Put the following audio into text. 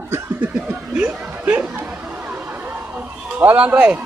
Wala, Andre.